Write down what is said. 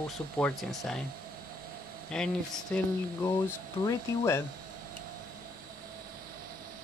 Supports inside, and it still goes pretty well.